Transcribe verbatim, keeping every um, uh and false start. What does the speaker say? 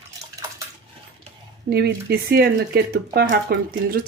ನೀವು ಇದು ಬಿಸಿ ಅನ್ನಕ್ಕೆ ತುಪ್ಪ ಹಾಕ್ಕೊಂಡು ತಿಂದರೂ.